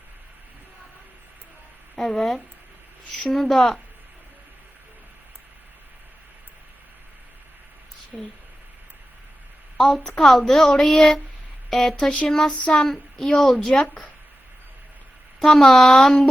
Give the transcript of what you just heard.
Evet. Şunu da şey 6 kaldı. Orayı taşımazsam iyi olacak. Tamam.